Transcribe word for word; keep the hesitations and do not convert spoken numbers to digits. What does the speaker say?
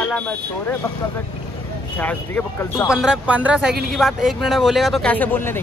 मैं छोरे बक्कल से खींच दी बक्कल। तू पंद्रह पंद्रह सेकंड की बात एक मिनट में बोलेगा तो कैसे बोलने देंगे?